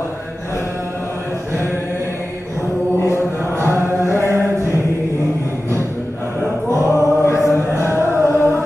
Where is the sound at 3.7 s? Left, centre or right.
Right.